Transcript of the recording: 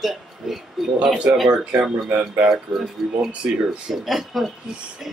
We'll have to have our cameraman back or we won't see her.